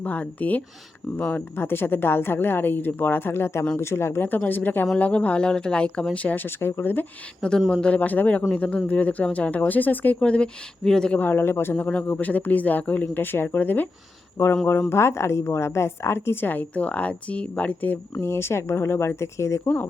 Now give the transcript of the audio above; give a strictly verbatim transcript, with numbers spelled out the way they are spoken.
ভাত দিয়ে, ভাতের সাথে ডাল থাকলে আর এই বড়া থাকলে আর তেমন কিছু লাগবে না। তো আমার রেসিপিটা কেমন লাগলো? ভালো লাগলে একটা like, comment, share, subscribe করে দেবে। নতুন বন্ধু হলে পাশে থাকবে। এরকম নিত্য নতুন ভিডিও দেখতে আমার চ্যানেলটাকে অবশ্যই সাবস্ক্রাইব করে দেবে। ভিডিও দেখে ভালো লাগলে পছন্দ কোনো গ্রুপের সাথে প্লিজ দয়া করে লিঙ্কটা শেয়ার করে দেবে। গরম গরম ভাত আর এই বড়া, ব্যাস আর কি চাই। তো আজই বাড়িতে নিয়ে এসে একবার হলেও বাড়িতে খেয়ে দেখুন।